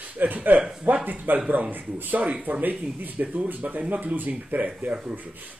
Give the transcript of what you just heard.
What did Malebranche do? Sorry for making these detours, but I'm not losing track, they are crucial.